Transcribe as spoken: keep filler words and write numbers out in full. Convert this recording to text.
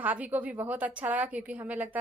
भाभी को भी बहुत अच्छा लगा क्योंकि हमें लगता।